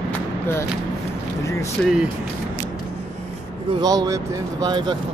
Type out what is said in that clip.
But as you can see, it goes all the way up to the end of the viaduct.